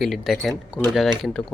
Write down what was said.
দেখেন কোনো জায়গায় কিন্তু।